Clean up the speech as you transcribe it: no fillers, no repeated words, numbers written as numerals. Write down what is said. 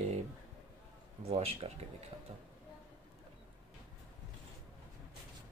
Wash करके दिखाता हूँ।